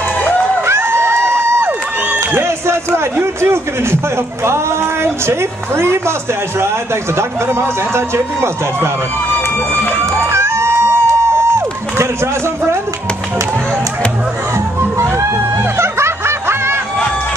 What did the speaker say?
Yes, that's right. You too can enjoy a fine, chafe-free mustache ride thanks to Dr. Fennemeyer's anti-chafing mustache powder. Care to try some, friend?